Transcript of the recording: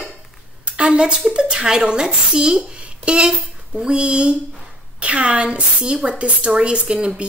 And let's read the title. Let's see if we can see what this story is going to be.